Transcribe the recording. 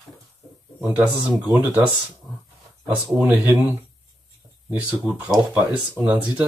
Und das ist im Grunde das, was ohnehin nicht so gut brauchbar ist. Und dann sieht